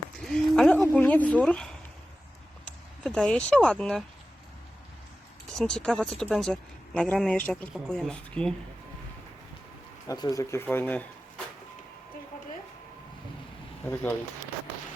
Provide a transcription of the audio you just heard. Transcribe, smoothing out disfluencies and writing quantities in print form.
Ale ogólnie wzór wydaje się ładny. Jestem ciekawa, co tu będzie. Nagramy jeszcze, jak rozpakujemy. Pustki. A to jest taki fajny regalik.